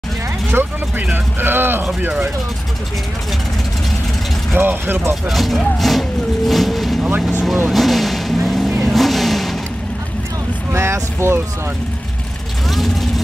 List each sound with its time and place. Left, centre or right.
0.5 s speech: right
4.6 s speech: right
5.3 s vehicle: centre
10.7 s speech: right
12.6 s vehicle: centre